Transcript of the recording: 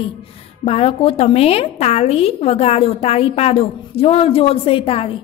બાળકો, તમે તાલી વગાડો, તાળી પાડો, જોર જોર સે તાળી.